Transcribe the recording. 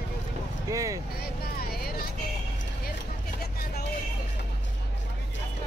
কে?